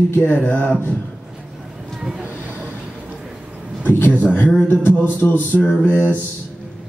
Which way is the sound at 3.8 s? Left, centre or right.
Left.